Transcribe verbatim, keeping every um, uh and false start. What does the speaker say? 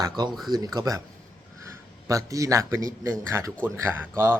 ก็เมื่อคืนนี้ก็แบบ ปาร์ตี้หนักไปนิดนึงค่ะทุกคนค่ะก็